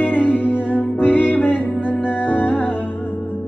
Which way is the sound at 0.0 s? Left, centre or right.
Left.